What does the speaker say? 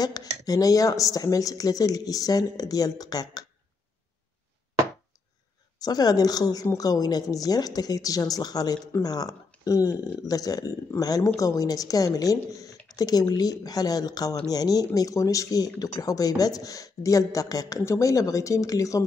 هنايا استعملت 3 الكيسان ديال الدقيق. صافي غادي نخلط المكونات مزيان حتى كيتجانس الخليط مع المكونات كاملين حتى كيولي بحال هذا القوام، يعني ما يكونوش فيه دوك الحبيبات ديال الدقيق. نتوما الا بغيتو يمكن لكم.